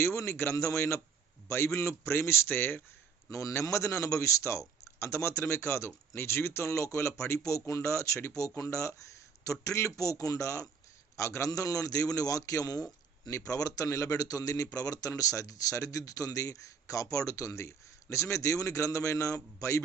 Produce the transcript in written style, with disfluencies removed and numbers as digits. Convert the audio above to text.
దేవుని గ్రంథమైన బైబిల్ను ప్రేమిస్తే నువ్వు నెమ్మదిని అనుభవిస్తావు. అంత మాత్రమే కాదు, నీ జీవితంలో ఒకవేళ పడిపోకుండా, చెడిపోకుండా, తొట్టిల్లిపోకుండా ఆ గ్రంథంలోని దేవుని వాక్యము నీ ప్రవర్తన నిలబెడుతుంది, నీ ప్రవర్తనను సరిదిద్దుతుంది, కాపాడుతుంది. నిజమే, దేవుని గ్రంథమైన బైబిల్.